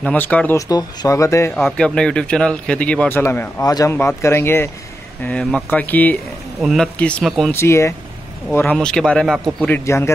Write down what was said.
नमस्कार दोस्तों, स्वागत है आपके अपने YouTube channel खेती की पाठशाला में। आज हम बात करेंगे मक्का की उन्नत किस्म कौन सी है और हम उसके बारे में आपको पूरी जानकारी।